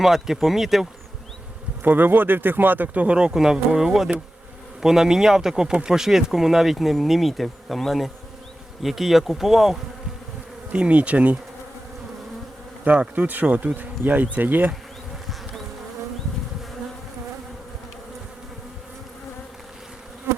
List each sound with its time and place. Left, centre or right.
0.0 s speech: centre
1.8 s speech: right; by 9.7 s centre
10.7 s bee: right
12.8 s bee: right